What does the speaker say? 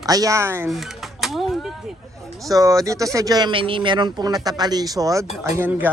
Ayan. So, dito sa Germany, meron pong natapalisod. Ayan, guys.